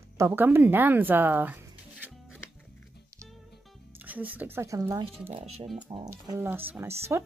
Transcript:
Bubblegum Bonanza. So this looks like a lighter version of the last one I swatched.